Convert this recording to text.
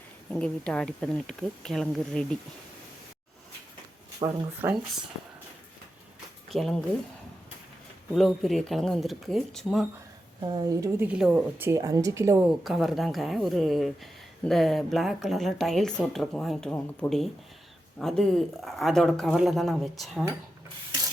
எங்கள் வீட்டு ஆடி 18க்கு கிழங்கு ரெடி. பாருங்கள் ஃப்ரெண்ட்ஸ், கிழங்கு இவ்வளோ பெரிய கிழங்கு வந்திருக்கு. சும்மா 20 கிலோ வச்சு 5 கிலோ கவர் தாங்க. ஒரு இந்த பிளாக் கலரில் டைல்ஸ் ஒட்டுறதுக்கு வாங்கிட்டு வாங்க பொடி, அது அதோட கவரில் தான் நான் வச்சேன்.